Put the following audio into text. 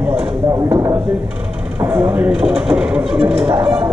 Without repercussion. That's the only reason.